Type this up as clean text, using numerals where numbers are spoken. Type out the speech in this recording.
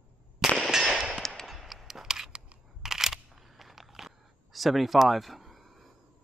75.